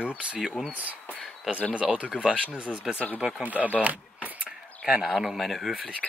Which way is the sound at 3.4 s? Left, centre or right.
Right.